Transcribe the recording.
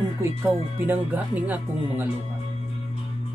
Ko ikaw pinangga ning akong mga luha.